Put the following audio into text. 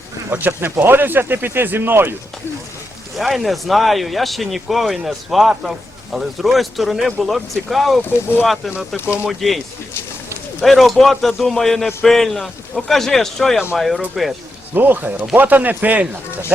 От чи б не погодився ти піти зі мною? Я й не знаю, я ще нікого й не сватав, але з другої сторони було б цікаво побувати на такому дійстві. Та й робота, думаю, не пильна. Ну кажи, що я маю робити? Слухай, робота не пильна. Та.